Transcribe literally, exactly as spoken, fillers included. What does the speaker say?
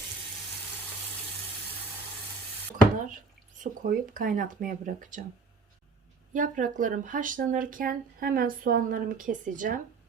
Bu kadar su koyup kaynatmaya bırakacağım. Yapraklarım haşlanırken hemen soğanlarımı keseceğim.